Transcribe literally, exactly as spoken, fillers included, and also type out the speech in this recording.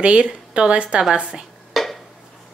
Cubrir toda esta base.